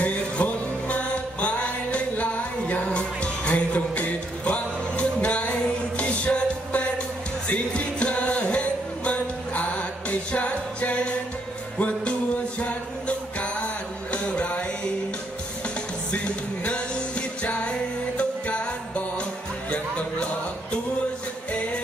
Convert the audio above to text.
เหตุผลมากมายหลายๆอย่างให้ต้องปิดบังข้างในที่ฉันเป็นสิ่งที่เธอเห็นมันอาจไม่ชัดเจนว่าตัวฉันต้องการอะไร สิ่งนั้นที่ใจ ต้องการบอกยังต้องหลอกตัวฉันเอง